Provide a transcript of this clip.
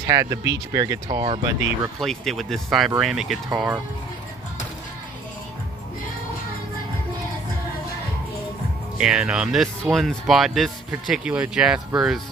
Had the Beach Bear guitar, but they replaced it with this Cyberamic guitar. And this one's by this particular Jasper's